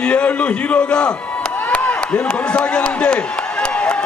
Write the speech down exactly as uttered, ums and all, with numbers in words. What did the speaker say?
ఏళ్ళు హీరోగా నేను కొనసాగానంటే.